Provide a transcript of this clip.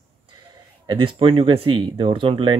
At this point you can see the horizontal line.